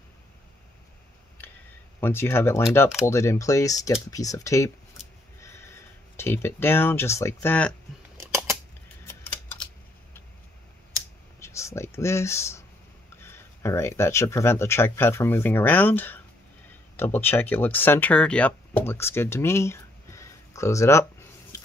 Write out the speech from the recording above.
Once you have it lined up, hold it in place, get the piece of tape, tape it down just like that. Just like this. All right, that should prevent the trackpad from moving around. Double check it looks centered. Yep, looks good to me. Close it up.